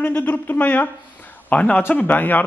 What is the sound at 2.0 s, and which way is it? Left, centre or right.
Speech, left.